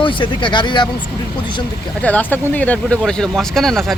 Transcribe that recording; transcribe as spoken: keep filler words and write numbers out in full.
হয়েছে দিকে গাড়ির এবং স্কুটির পজিশন দিকে। আচ্ছা, রাস্তা কোন দিকে রোডে পড়েছিল, মাঝখানে না সাইডে?